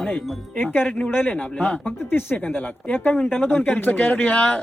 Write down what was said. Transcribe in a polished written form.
नाही, एक कॅरेट निवडायला ना आपल्याला फक्त 30 सेकंद लागतात. एका मिनिटाला 2 कॅरेट. तुमचं कॅरेट ह्या.